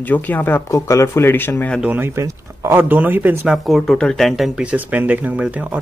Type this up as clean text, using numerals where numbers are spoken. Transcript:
जो कि यहाँ पे आपको कलरफुल एडिशन में है दोनों ही पेन। और दोनों ही पेन्स में आपको total 10-10 pieces pen देखने को मिलते हैं। और